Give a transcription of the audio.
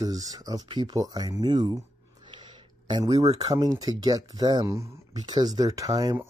Of people I knew, and we were coming to get them because their time